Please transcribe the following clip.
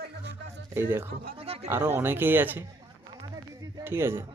এই দেখো আরও অনেকেই আছে, ঠিক আছে।